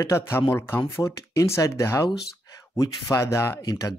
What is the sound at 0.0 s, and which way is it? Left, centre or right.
Speech, left.